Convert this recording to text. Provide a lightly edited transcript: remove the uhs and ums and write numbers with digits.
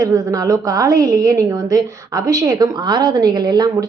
இருந்ததுனாலோ காலையிலேயே நீங்கள் வந்து அபிஷேகம் ஆராதனைகள் எல்லாம் முடிச்சு.